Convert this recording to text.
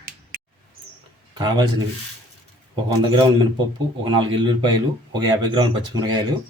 కావాల్సినవి: ఒక 100 గ్రాముల మినపప్పు, ఒక 4 ఎల్లుల్లిపాయలు, ఒక 50 గ్రాముల పచ్చిమిరకాయలు.